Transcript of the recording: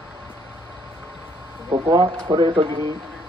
ここはストレート気味。